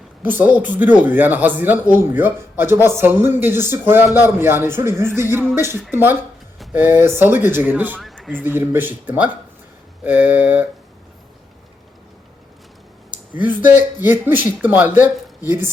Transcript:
Bu salı 31'i oluyor. Yani Haziran olmuyor. Acaba salının gecesi koyarlar mı? Yani şöyle %25 ihtimal salı gece gelir. %25 ihtimal. %70 ihtimalde 7'si.